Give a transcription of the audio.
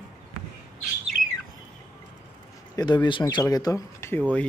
ये दो भी इसमें चल गए तो ठीक वही।